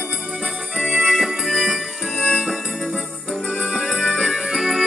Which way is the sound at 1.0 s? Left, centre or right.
Centre.